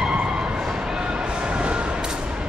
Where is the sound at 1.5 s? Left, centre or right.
Right.